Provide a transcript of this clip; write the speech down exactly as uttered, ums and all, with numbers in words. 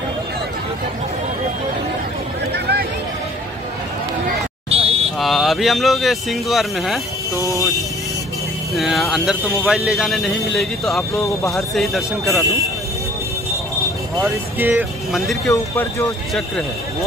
आ, अभी हम लोग सिंह द्वार में हैं, तो अंदर तो मोबाइल ले जाने नहीं मिलेगी, तो आप लोगों को बाहर से ही दर्शन करा दूं। और इसके मंदिर के ऊपर जो चक्र है वो।